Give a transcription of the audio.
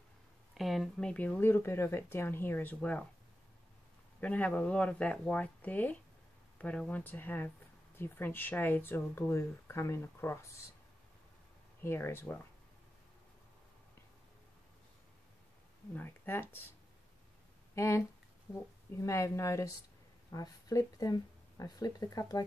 And maybe a little bit of it down here as well. I'm going to have a lot of that white there, but I want to have different shades of blue coming across here as well, like that. And you may have noticed I flip them, I flip the cup like